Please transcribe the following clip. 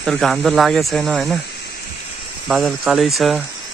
तर घाम त लागेको छैन होइन, बादल कालै छ।